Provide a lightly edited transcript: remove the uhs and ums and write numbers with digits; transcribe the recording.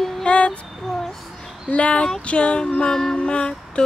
Het bos. Laat je mama.